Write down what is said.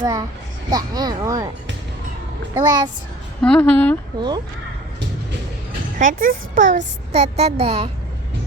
Дивись. Ага. Хочеш повстати де?